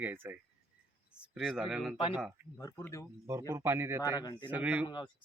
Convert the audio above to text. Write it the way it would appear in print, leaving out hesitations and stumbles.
घ्यायचा आहे. स्प्रे झाल्यानंतर पाणी भरपूर देऊ. भरपूर पाणी देत आहे 12 घंटे सगळी. नंतर मग औषध.